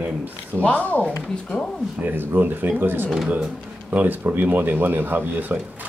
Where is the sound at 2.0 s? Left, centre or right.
Right.